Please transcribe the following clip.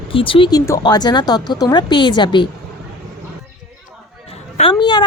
কিছুই কিন্তু অজানা তথ্য তোমরা পেয়ে যাবে। আমি আর